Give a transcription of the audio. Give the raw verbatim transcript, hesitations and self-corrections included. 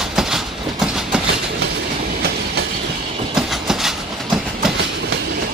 (no speech)